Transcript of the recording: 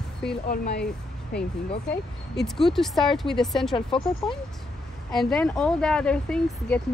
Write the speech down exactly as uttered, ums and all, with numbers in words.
Fill all my painting, okay? It's good to start with the central focal point, and then all the other things get.